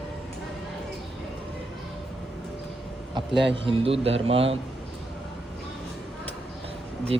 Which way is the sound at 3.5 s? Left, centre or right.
Centre.